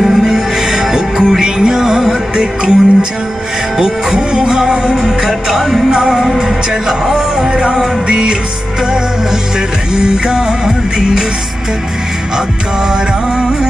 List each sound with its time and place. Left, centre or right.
0.1 s music: centre
5.2 s music: centre
5.9 s music: right
7.4 s music: right
9.9 s music: right